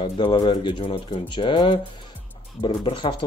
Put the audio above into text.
Delawarega jo'natguncha bir hafta.